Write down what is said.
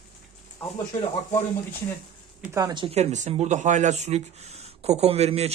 Abla şöyle akvaryumun içini bir tane çeker misin? Burada hala sülük kokon vermeye